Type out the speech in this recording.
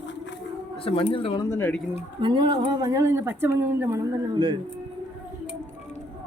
പക്ഷെ മഞ്ഞളുടെ മണം തന്നെ അടിക്കുന്നു. മഞ്ഞൾ, മഞ്ഞളിന്റെ പച്ച മഞ്ഞളിന്റെ മണം തന്നെ. അല്ലേ?